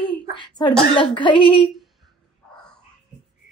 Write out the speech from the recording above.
सर्दी लग गई।